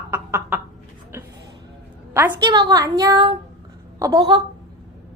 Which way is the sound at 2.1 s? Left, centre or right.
Centre.